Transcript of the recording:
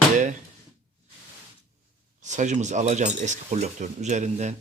Ve sacımızı alacağız eski kolektörün üzerinden.